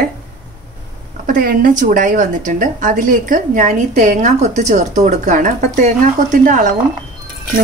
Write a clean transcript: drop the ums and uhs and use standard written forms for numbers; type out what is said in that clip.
അപ്പോൾ എണ്ണ ചൂടായി വന്നിട്ടുണ്ട്. അതിലേക്ക് ഞാൻ ഈ തേങ്ങാ കൊത്ത് ചേർത്ത് കൊടുക്കുകയാണ്. അപ്പോൾ തേങ്ങാ കൊത്തിന്റെ അളവും